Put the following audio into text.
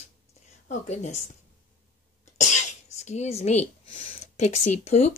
Oh, goodness. Excuse me. Pixie Poop.